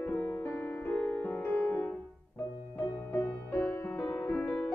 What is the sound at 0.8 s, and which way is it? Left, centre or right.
Music, left.